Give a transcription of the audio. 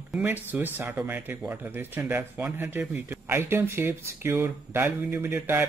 Movement Swiss automatic, water resistant depth 100 meter. Item shape secure, dial window type.